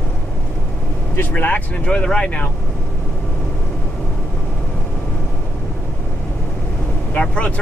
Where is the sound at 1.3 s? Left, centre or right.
Left.